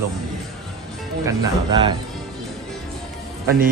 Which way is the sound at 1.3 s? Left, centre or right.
Centre.